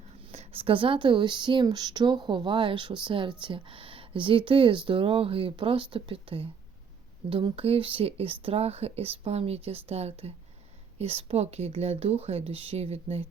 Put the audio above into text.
Сказати усім, що ховаєш у серці, зійти з дороги і просто піти, думки всі і страхи із пам'яті стерти, і спокій для духа й душі віднайти.